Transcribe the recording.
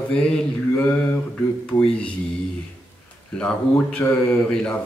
Avait lueur de poésie, la hauteur et la